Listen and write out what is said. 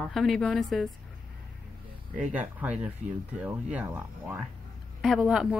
How many bonuses? You got quite a few too. You got a lot more. I have a lot more.